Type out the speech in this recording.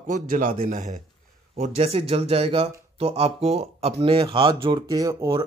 को जला देना है। और जैसे जल जाएगा तो आपको अपने हाथ जोड़ के और।